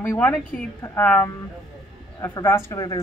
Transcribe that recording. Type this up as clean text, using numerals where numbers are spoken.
We want to keep, for vascular, there's